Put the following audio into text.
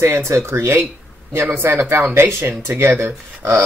Saying, to create, you know what I'm saying, a foundation together.